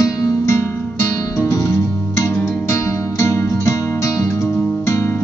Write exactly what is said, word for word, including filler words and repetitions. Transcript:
(no speech)